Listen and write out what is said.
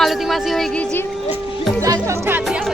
মালতী মাসি হয়ে গিয়েছি।